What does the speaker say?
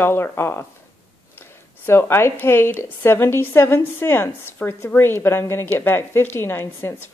Off. So I paid 77 cents for three, but I'm going to get back 59 cents.